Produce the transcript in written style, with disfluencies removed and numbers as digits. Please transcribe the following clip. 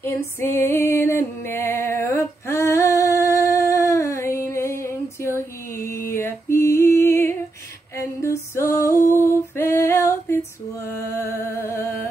In sin and error pining till he appeared, and the soul felt its worth.